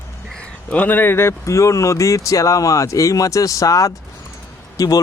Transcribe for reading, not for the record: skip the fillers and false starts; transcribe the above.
বন্ধুরা, এটা পিওর নদীর চেলা মাছ। এই মাছের স্বাদ কি বল।